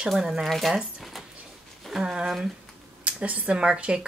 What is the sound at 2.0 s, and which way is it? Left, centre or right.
Speech, centre.